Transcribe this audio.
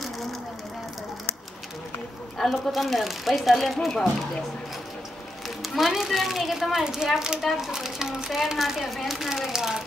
આ લોકો તમને પૈસા લે, શું ભાવ દે? મને તો એમ કે તમારે જે આપવું તે આપજો, પછી હું શહેરમાં ત્યાં ભેંસના.